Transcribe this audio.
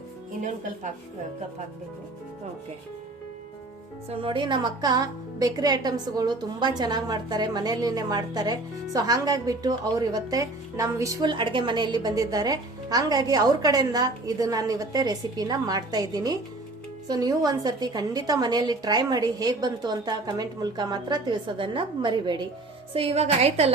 ಇನ್ನೊಂದು ಕಪ್ ಹಾಕಬೇಕು. Okay, so ನೋಡಿ, ನಮ್ಮ ಅಕ್ಕ ಬೇಕರಿ ಐಟಮ್ಸ್ಗಳು ತುಂಬ ಚೆನ್ನಾಗಿ ಮಾಡ್ತಾರೆ, ಮನೆಯಲ್ಲಿನೇ ಮಾಡ್ತಾರೆ. ಸೊ ಹಾಗಾಗ್ಬಿಟ್ಟು ಅವ್ರು ಇವತ್ತೇ ನಮ್ಮ ವಿಶ್ವಲ್ ಅಡುಗೆ ಮನೆಯಲ್ಲಿ ಬಂದಿದ್ದಾರೆ. ಹಾಗಾಗಿ ಅವ್ರ ಕಡೆಯಿಂದ ಇದು ನಾನು ಇವತ್ತೇ ರೆಸಿಪಿನ ಮಾಡ್ತಾ ಇದ್ದೀನಿ. ಸೊ ನೀವು ಒಂದ್ಸರ್ತಿ ಖಂಡಿತ ಮನೆಯಲ್ಲಿ ಟ್ರೈ ಮಾಡಿ, ಹೇಗೆ ಬಂತು ಅಂತ ಕಮೆಂಟ್ ಮೂಲಕ ಮಾತ್ರ ತಿಳಿಸೋದನ್ನ ಮರಿಬೇಡಿ. ಸೊ ಇವಾಗ ಆಯ್ತಲ್ಲ.